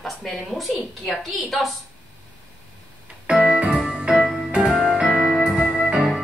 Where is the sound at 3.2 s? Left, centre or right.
Centre.